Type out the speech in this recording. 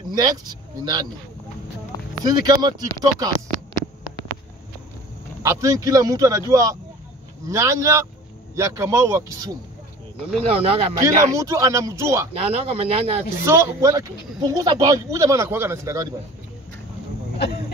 Next ni nani? Sisi kama TikTokers, I think kila mtu anajua nyanya ya Kamau wa Kisumu. Mimi naonaga manyanya. Kila mtu anamjua. Naonaga manyanya. So bwana, punguza bangi. Huyu jamaa anakuaga na shida gani bwana?